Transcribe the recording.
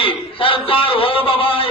Sardar Vallabhbhai.